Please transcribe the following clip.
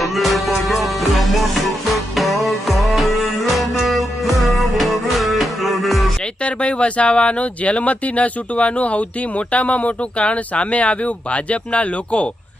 ચૈતરભાઈ વસાવાનું જેલમાંથી ન છૂટવાનું સૌથી મોટામાં મોટું કારણ સામે આવ્યું ભાજપના લોકો.